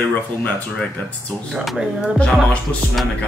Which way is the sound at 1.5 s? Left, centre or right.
Centre.